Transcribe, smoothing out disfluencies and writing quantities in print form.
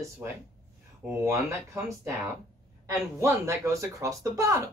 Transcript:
This way, one that comes down, and one that goes across the bottom.